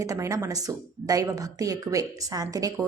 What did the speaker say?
సున్నితమైన మనస్సు, దైవభక్తి ఎక్కువే. శాంతినే.